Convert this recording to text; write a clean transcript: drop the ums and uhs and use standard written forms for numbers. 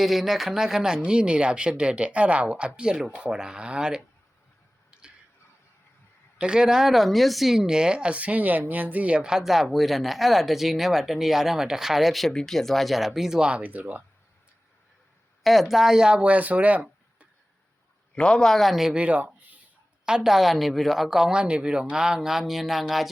တွေနဲ့ခဏခဏညှိနေတာဖြစ်တဲ့အဲ့ဒါကိုအပြစ်လို့ခေါ်တာတဲ့။တကယ်တမ်းတော့မျက်စိနဲ့အဆင်းရဲ့မြင်သိရဲ့ဖဿဝေဒနာအဲ့ဒါတစ်ချိန်တည်းမှာတနေရာတည်းမှာတခါတည်းဖြစ်ပြီးပြတ်သွားကြတာပြီးသွားပြီသူတို့က။အဲตาရပွဲဆိုတဲ့လောဘကနေပြီးတော့အတ္တကနေပြီးတော့အကောင်ကနေပြီးတော့ငါမြင်တာငါ။